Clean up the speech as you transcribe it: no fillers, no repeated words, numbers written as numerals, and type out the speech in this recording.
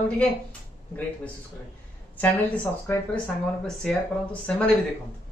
ଟିକେ ଗ୍ରେଟ୍ ମେହସୁସ କରିବେ। ଚ୍ୟାନେଲଟି ସବସ୍କ୍ରାଇବ କରି ସାଙ୍ଗମାନଙ୍କୁ ସେୟାର କରନ୍ତୁ, ସେମାନେ ବି ଦେଖନ୍ତୁ।